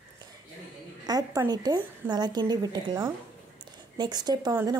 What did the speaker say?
Add பண்ணிவிட்டு நல்லா கிண்டி விட்டுக்கலாம். நெக்ஸ்ட் ஸ்டெப்பை வந்து.